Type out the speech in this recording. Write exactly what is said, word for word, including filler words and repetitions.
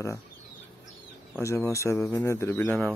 Acaba sebebi nedir bilen.